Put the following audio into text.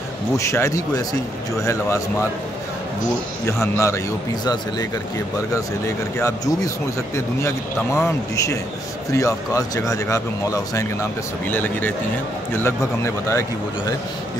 वो शायद ही कोई ऐसी जो है लवाज़मात वो यहाँ ना रही हो। पिज़्ज़ा से लेकर के बर्गर से लेकर के आप जो भी सोच सकते हैं, दुनिया की तमाम डिशें free of cost जगह जगह पे मौला हुसैन के नाम पे सबीलें लगी रहती हैं। जो लगभग हमने बताया कि वो जो है।